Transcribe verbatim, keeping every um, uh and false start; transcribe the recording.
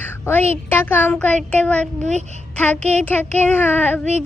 और इतना काम करते वक्त भी थके थके। हाँ भी।